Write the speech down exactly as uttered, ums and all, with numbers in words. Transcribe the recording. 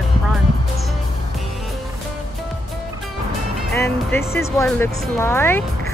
Front. And this is what it looks like.